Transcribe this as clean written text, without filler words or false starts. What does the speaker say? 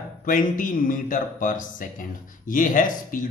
20 metre पर second. ये है स्पीड।